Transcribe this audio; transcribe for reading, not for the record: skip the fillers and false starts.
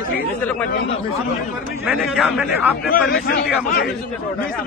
मैंने आपने परमिशन दिया मुझे।